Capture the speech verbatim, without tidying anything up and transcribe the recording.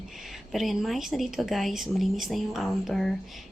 Pero yan, maayos na dito, guys. Malinis na yung counter.